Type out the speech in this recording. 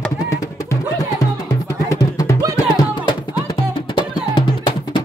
Good day, mommy. Good day, mommy. Okay. Good day.